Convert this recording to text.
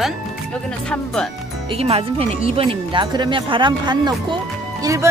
여기는 3번, 여기 맞은편에 2번입니다. 그러면 바람 반 넣고 1번.